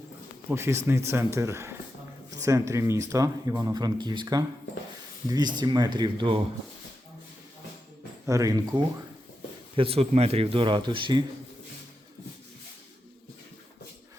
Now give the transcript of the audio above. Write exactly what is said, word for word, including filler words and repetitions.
Офісний центр в центрі міста Івано-Франківська. двісті метрів до ринку, п'ятсот метрів до ратуші.